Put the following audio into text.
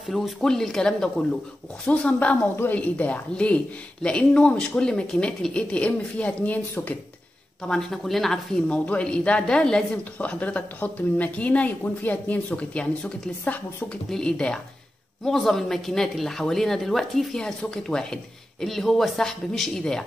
فلوس، كل الكلام ده كله. وخصوصا بقى موضوع الإيداع. ليه؟ لأنه مش كل ماكينات ال ATM فيها اتنين socket. طبعا إحنا كلنا عارفين موضوع الإيداع ده لازم حضرتك تحط من ماكينة يكون فيها اتنين socket، يعني socket للسحب و socket للايداع. معظم الماكينات اللي حوالينا دلوقتي فيها socket واحد اللي هو سحب مش ايداع.